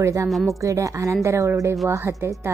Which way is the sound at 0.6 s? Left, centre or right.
Right.